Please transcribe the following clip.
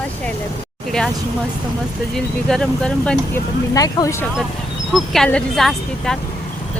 इकडे अशी मस्त मस्त जिलबी गरम गरम बनते, पण मी नाही खाऊ शकत, खूप कॅलरीज असते त्यात. तर.